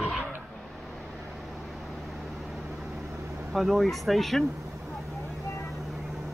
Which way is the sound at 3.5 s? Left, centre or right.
Centre.